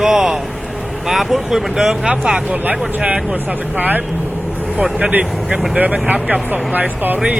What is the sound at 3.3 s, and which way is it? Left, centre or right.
Speech, right.